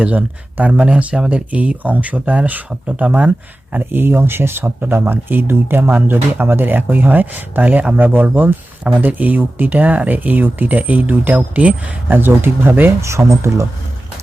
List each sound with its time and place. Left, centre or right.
0.0 s speech: right
3.9 s speech: right
12.0 s speech: right
13.0 s speech: right